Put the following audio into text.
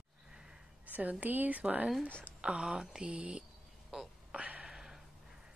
So these ones are the